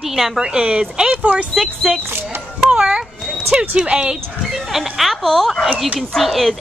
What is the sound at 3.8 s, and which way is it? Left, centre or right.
Speech, right.